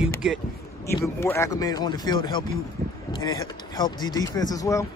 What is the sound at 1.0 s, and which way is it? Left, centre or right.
Speech, centre.